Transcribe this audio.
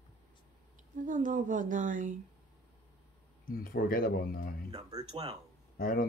I don't know about 9. Forget about 9. Number 12. I don't.